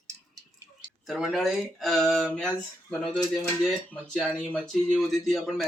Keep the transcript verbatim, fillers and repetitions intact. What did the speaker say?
तर मंडळी, अं, मी आज बनवतोय ते म्हणजे मच्छी आणि मच्छी जी होती ती आपण.